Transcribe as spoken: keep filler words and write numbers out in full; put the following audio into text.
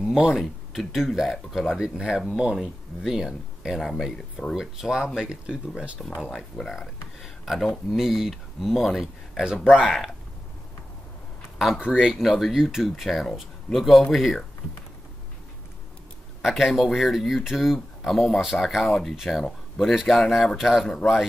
Money to do that because I didn't have money then, and I made it through it. So I'll make it through the rest of my life without it. I don't need money as a bribe. I'm creating other YouTube channels. Look over here. I came over here to YouTube. I'm on my psychology channel, but it's got an advertisement right